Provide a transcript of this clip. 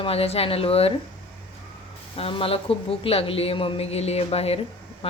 माझ्या चॅनलवर. मला खूप भूक लागली आहे, मम्मी गेली आहे बाहेर.